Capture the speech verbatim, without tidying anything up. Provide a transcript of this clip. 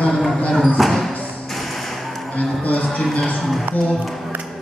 Eleven six, and the first gymnast from fourth.